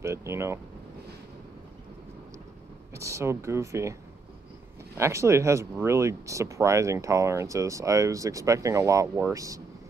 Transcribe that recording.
You know. It's so goofy. Actually, it has really surprising tolerances. I was expecting a lot worse.